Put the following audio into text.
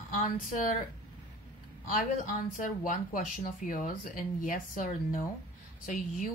I will answer one question of yours in yes or no. So you